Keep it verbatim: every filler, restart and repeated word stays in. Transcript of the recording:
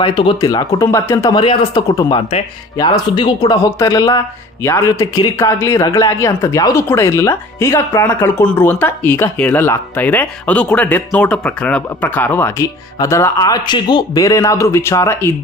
ಆಯ್ತು ಗೊತ್ತಿಲ್ಲ. ಕುಟುಂಬ ಅತ್ಯಂತ ಮರ್ಯಾದಸ್ಥ ಕುಟುಂಬ ಅಂತೆ. ಯಾರ ಸುದ್ದಿಗೂ ಕೂಡ ಹೋಗ್ತಾ ಇರಲಿಲ್ಲ, ಯಾರ ಜೊತೆ ಕಿರಿಕಾಗ್ಲಿ ರಗಳೆ ಆಗ್ಲಿ ಅಂಥದ್ದು ಯಾವುದೂ ಕೂಡ ಇರಲಿಲ್ಲ. ಹೀಗಾಗಿ ಪ್ರಾಣ ಕಳ್ಕೊಂಡ್ರು ಅಂತ ಈಗ ಹೇಳಲಾಗ್ತಾ ಇದೆ. ಅದು ಕೂಡ ಡೆತ್ ನೋಟ್ ಪ್ರಕರಣ ಪ್ರಕಾರವಾಗಿ. ಅದರ ಆಚೆಗೂ ಬೇರೆ ಏನಾದರೂ ವಿಚಾರ.